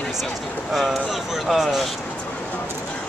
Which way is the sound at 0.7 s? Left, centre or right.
Centre.